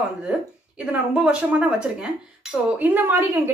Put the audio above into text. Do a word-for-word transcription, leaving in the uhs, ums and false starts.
வந்தது. இது நான் ரொம்ப வருஷமாக தான் வச்சுருக்கேன். ஸோ இந்த மாதிரி என்கிட்ட.